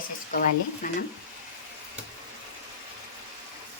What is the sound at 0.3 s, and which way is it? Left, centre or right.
Speech, left.